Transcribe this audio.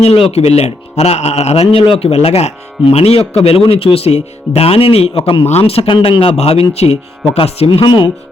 అరణ్యంలోకి వెళ్ళాడు. అరణ్యంలోకి వెళ్ళగా మణి యొక్క వెలుగుని చూసి దానిని ఒక మాంసఖండంగా భావించి ఒక సింహము